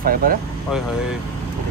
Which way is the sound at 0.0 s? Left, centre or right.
Right.